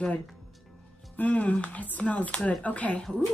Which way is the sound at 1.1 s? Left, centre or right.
Left.